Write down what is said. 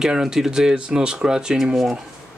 Guaranteed there's no scratch anymore.